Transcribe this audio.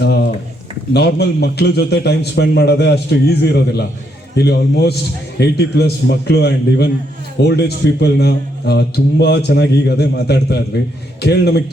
Normal ಮಕ್ಳ ಜೊತೆ time spend ಮಾಡೋದೇ ಅಷ್ಟು ಈಸಿ ಇರೋದಿಲ್ಲ. ಇಲ್ಲಿ ಆಲ್ಮೋಸ್ಟ್ 80+ ಮಕ್ಕಳು and even old age ಪೀಪಲ್ನ ತುಂಬ ಚೆನ್ನಾಗಿ, ಈಗ ಅದೇ ಮಾತಾಡ್ತಾ ಇದ್ವಿ, ಕೇಳಿ ನಮಗೆ.